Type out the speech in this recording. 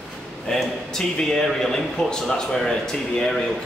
TV aerial input, so that's where a TV aerial